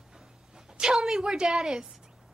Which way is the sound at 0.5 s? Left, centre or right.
Centre.